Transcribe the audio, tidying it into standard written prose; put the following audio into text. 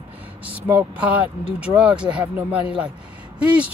smoke pot and do drugs and have no money. Like, he's